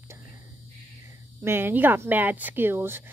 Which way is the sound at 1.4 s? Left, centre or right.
Centre.